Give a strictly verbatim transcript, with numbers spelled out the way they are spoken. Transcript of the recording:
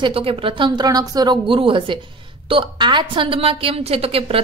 છે તો કે પ્રથમ ત્રણ અક્ષરો ગુરુ હશે. તો આ છંદમાં કેમ છે? તો કે.